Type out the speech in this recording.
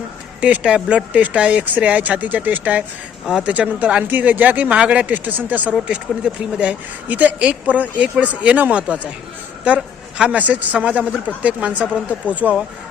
Test आहे, blood test आहे, x ray आहे, छातीच्या टेस्ट आहे, त्याच्यानंतर आणखी काही ज्या काही महागड्या टेस्ट असेल त्या सर्व टेस्ट पण इथे फ्रीमध्ये आहे. इथे एक वेळेस येणं महत्त्वाचं आहे. तर हा मेसेज समाजामधील प्रत्येक माणसापर्यंत पोहोचवावा.